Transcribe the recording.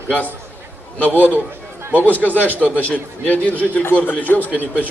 Газ, на воду. Могу сказать, что, значит, ни один житель города Ильичевска не